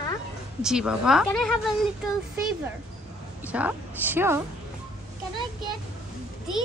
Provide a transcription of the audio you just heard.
জি বাবা। Can I have a little favor? Yeah, sure. Can I get